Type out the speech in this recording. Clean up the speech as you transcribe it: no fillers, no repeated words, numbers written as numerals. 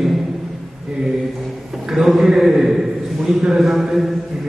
Creo que es muy interesante en